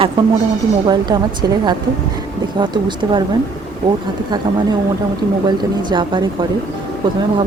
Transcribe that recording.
এখন মোটামুটি মোবাইলটা আমার ছেলের হাতে, দেখে হয়তো বুঝতে পারবেন, ওর হাতে থাকা মানে ও মোটামুটি মোবাইলটা নিয়ে যা পারে করে। প্রথমে।